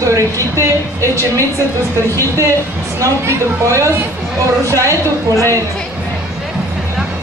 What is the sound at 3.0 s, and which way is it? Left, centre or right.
A woman's voice, right.